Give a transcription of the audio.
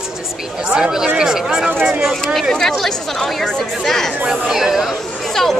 To just be here, so I really appreciate this opportunity. And congratulations on all your success. Thank you. So